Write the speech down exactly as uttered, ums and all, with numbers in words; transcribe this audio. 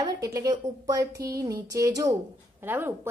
એટલે કે ઉપરથી નીચે જોવું, બરાબર? ઉપર.